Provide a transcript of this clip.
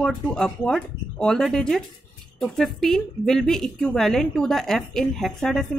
To upward all the digits. So 15 will be equivalent to the F in hexadecimal.